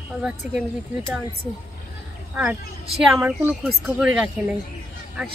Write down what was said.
আমার বাচ্চাকে আমি পৃথিবীতে আনছি, আর সে আমার কোনো খোঁজখবরই রাখে নাই। আর